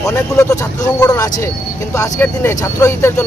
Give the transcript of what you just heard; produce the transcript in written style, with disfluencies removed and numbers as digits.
অনেকগুলো তো ছাত্র সংগঠন আছে, কিন্তু আজকের দিনে ছাত্র হিতের জন্য।